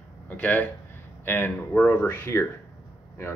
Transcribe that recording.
Okay? And we're over here. You know,